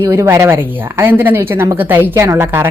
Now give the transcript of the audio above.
ഒരു വര വരയ്ക്കുക. അതെന്തിനാന്ന് ചോദിച്ചാൽ നമുക്ക് തയ്ക്കാനുള്ള.